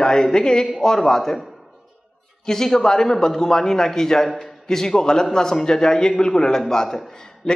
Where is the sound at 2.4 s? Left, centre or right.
Centre.